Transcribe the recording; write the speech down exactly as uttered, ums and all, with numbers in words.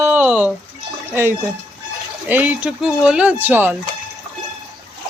এই যে এইটুকু হলো জল।